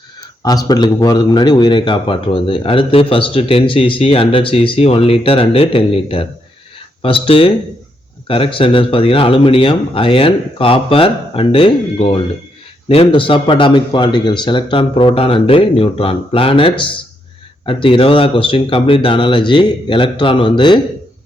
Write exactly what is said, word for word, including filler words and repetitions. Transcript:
ஹாஸ்பிட்டலுக்கு போகிறதுக்கு முன்னாடி உயிரை காப்பாற்றுவது. அடுத்து first ten cc, hundred cc, one litre and ten litre. First correct sentence பார்த்தீங்கன்னா aluminium, iron, copper and gold. Name the sub atomic particles: electron, proton and neutron. Planets. அடுத்து இருபதாவது question, complete the analogy. Electron வந்து.